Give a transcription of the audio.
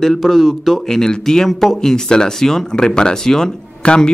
Del producto en el tiempo, instalación, reparación, cambio.